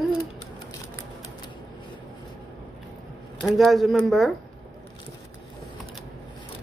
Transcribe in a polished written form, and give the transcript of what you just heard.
And guys, remember,